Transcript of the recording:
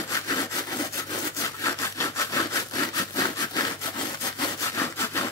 (no speech)